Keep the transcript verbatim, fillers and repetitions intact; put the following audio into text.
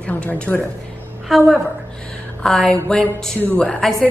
Counterintuitive. However, I went to, I say